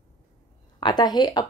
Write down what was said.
आता हे.